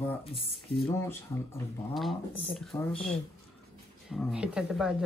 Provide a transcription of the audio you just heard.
نص كيلو شحال؟ 4 16. حيت دابا.